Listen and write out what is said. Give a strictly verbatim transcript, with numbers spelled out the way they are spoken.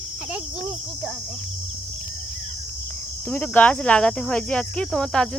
হাতের জিনিস দিতে হবে। তুমি তো গাছ লাগাতে হয় যে আজকে তোমার, তার জন্য।